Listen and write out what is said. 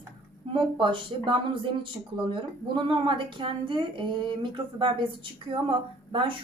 Mop başlığı. Ben bunu zemin için kullanıyorum. Bunun normalde kendi mikrofiber bezi çıkıyor ama ben şu